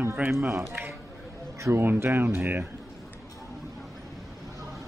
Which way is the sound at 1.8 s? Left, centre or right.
Right.